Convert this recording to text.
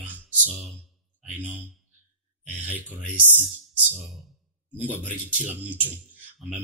So I know haiko rahisi. So Mungu abariki kila mtu ambaye.